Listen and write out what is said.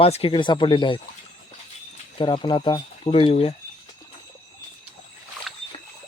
5 खेकडे सापडलेले आहेत. तर आपण आता पुढे येऊया.